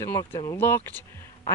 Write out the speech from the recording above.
And looked and looked.